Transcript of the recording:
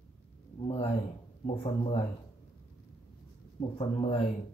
10, 1 phần 10, 1 phần 10.